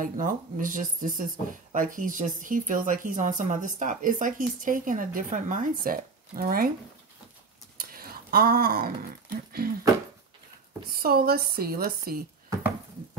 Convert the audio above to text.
No, it's just, this is like, he feels like he's on some other stuff. It's like he's taking a different mindset. All right. So let's see.